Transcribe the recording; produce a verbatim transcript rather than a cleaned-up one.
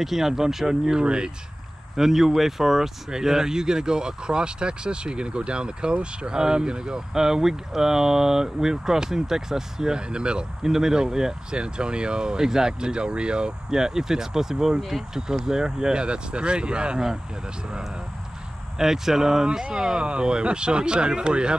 Making adventure new, Great. A new way for us. Great. Yeah. And are you going to go across Texas? Or are you going to go down the coast, or how are you Um, going to go? Uh, we uh, we're crossing Texas. Yeah. Yeah, in the middle. In the middle. Yeah. San Antonio. And Exactly. To Del Rio. Yeah, if it's Yeah. Yes. possible to, to cross there. Yeah. Yeah, that's that's the Great, yeah. route. Right. Yeah, that's the route. Excellent. Awesome. Boy, we're so excited for you. Have